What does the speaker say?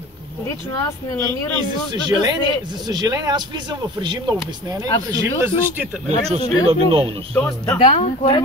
Лично аз не намирам нужда За съжаление, аз влизам в режим на обяснение и в режим на защита. На чувство на виновност. Тоест, да, което.